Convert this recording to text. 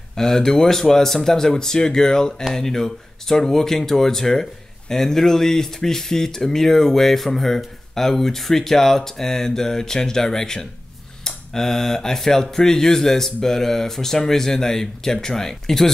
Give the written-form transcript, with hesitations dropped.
The worst was sometimes I would see a girl and, start walking towards her, and literally 3 feet, a meter away from her, I would freak out and change direction. I felt pretty useless, but for some reason I kept trying. It was